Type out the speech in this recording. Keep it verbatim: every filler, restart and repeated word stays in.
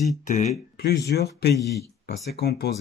Visité plusieurs pays. Passé composé.